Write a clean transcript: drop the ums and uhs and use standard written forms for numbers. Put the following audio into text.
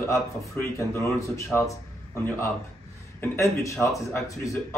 The app for free, you can download the charts on your app. And envycharts is actually the